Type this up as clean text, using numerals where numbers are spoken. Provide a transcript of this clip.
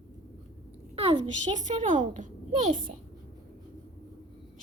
Az bir şey sarı oldu. Neyse.